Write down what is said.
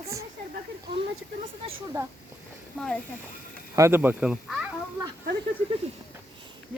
Arkadaşlar bakın, onun açıklaması da şurada. Maalesef. Hadi bakalım. Allah. Hadi kaçın kaçın.